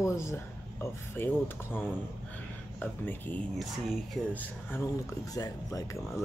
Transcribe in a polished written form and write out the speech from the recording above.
Was a failed clone of Mickey, you see, because I don't look exactly like him.